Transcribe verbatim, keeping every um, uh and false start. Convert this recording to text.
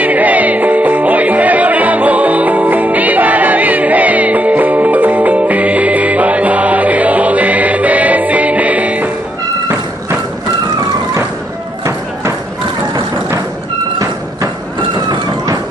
Virgen, hoy pregonamos, ¡viva la Virgen! ¡Viva el barrio de Tecines!